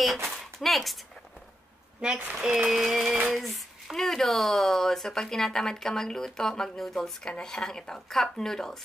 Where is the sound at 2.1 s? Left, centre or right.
Right.